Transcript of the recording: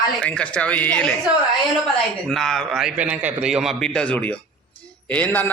ఇంకా స్టవ్ వేయలే. నా అయిపోయినాక అయిపోతుంది. ఇగో మా బిడ్డ చూడు, ఇగో. ఏందన్న.